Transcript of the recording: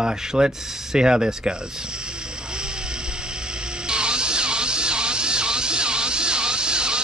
Gosh, let's see how this goes.